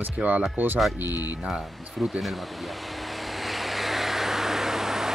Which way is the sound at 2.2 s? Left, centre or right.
Centre.